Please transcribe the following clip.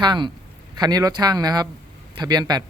ช่าง คันนี้รถช่างนะครับ ทะเบียน